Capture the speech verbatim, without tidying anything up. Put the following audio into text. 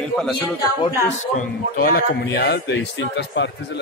El Palacio de los Deportes con toda la comunidad de distintas partes de la